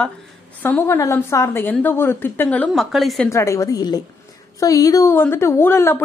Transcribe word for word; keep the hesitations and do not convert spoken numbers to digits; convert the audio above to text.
சமூக நலம் சார்ந்த எந்த ஒரு திட்டங்களும் மக்களை சென்றடைவது இல்லை. ஸோ இது வந்துட்டு ஊழல்.